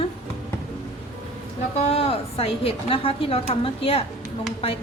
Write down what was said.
แล้วก็ใส่เห็ดนะคะที่เราทำเมื่อกี้ลงไป